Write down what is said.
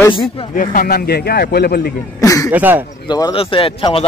ये खानदान के है क्या? पोलेपल्ली के। कैसा है? जबरदस्त है, अच्छा मजा।